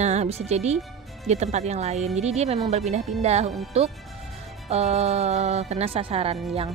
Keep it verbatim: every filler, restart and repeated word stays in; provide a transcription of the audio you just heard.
Nah, bisa jadi di tempat yang lain. Jadi dia memang berpindah-pindah untuk uh, kena sasaran yang.